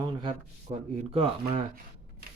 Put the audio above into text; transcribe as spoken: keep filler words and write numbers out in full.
องนะครับ ก่อนอื่นก็มา